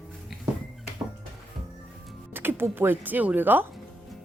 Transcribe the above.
어떻게 뽀뽀했지 우리가?